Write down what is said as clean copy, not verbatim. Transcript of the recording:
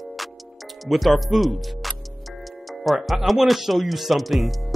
with our foods. All right, I want to show you something.